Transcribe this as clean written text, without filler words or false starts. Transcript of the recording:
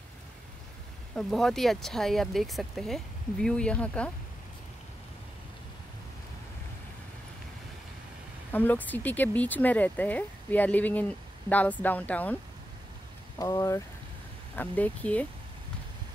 और बहुत ही अच्छा है, आप देख सकते हैं व्यू यहाँ का। हम लोग सिटी के बीच में रहते हैं, we are living in Dallas downtown. और आप देखिए।